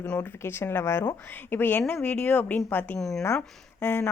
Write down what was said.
நோட்டிஃபிகேஷனில் வரும். இப்போ என்ன வீடியோ அப்படின்னு பார்த்தீங்கன்னா,